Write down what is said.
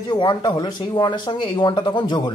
যে ওয়ানটা হলো সেই ওয়ানের সঙ্গে এই ওয়ানটা তখন যোগ হলো।